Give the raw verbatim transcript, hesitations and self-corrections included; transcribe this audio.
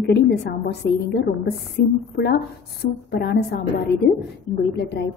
அடிக்கடி இந்த சாம்பார் செய்வீங்க. ரொம்ப சிம்பிளாக சூப்பரான சாம்பார் இது. உங்கள் வீட்டில் ட்ரை.